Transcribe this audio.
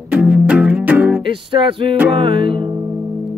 It starts with one.